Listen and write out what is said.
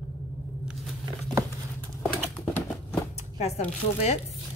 Got some tool bits.